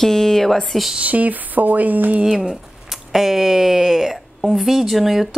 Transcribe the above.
Que eu assisti foi um vídeo no YouTube.